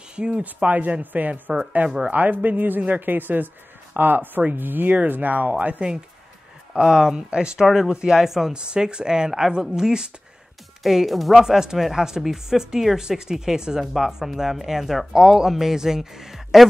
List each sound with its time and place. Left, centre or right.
0.1 s speech: right
0.4 s a man's voice: right
6.7 s speech: centre
7.5 s speech: centre
8.5 s speech: right
10.8 s speech: centre
11.4 s speech: centre